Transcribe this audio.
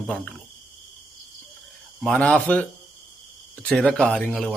പറഞ്ഞിട്ടുള്ളൂ. മനാഫ് ചെയ്ത കാര്യങ്ങൾ.